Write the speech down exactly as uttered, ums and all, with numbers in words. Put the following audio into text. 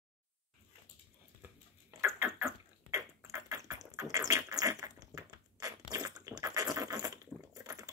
(no speech)